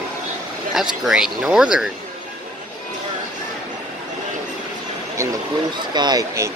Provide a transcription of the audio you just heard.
That's Great Northern. In the blue sky. A